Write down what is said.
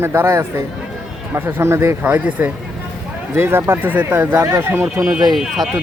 দাঁড়ায় আছে, বাসার সামনে দিকে খাওয়াইতেছে। যে যা পারতেছে তা যার যার সমর্থ অনুযায়ী ছাত্র।